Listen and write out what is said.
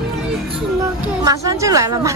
马上就来了。